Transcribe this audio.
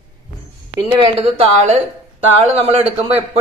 പിന്നെ വേണ്ടത് താള്. താള് നമ്മൾ എടുക്കുമ്പോൾ എപ്പോഴും